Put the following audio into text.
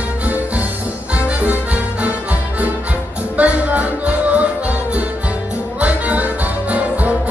Vengan todos.